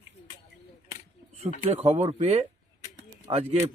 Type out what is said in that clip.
সূত্রে খবর পেয়ে আজকে।